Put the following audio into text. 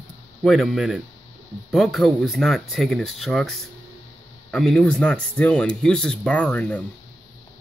Wait a minute. Bugco was not taking his trucks. I mean, it was not stealing. He was just borrowing them.